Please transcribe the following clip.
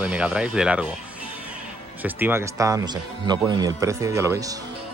De Mega Drive de largo. Se estima que está, no sé, no pone ni el precio, ya lo veis.